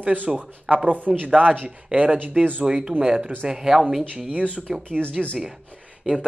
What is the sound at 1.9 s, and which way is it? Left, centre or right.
Speech, right.